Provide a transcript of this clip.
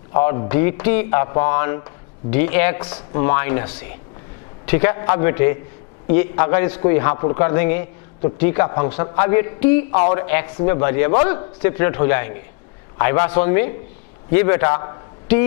और dt upon dx minus a। ठीक है, अब बेटे ये अगर इसको यहाँ पुट कर देंगे तो t का फंक्शन, अब ये t और x में वेरिएबल सेपरेट हो जाएंगे। आई बात समझ में? ये बेटा t।